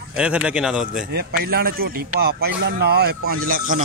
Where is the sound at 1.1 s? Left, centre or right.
Right.